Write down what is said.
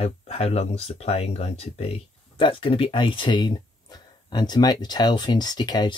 How long's the plane going to be? That's going to be 18. And to make the tail fin stick out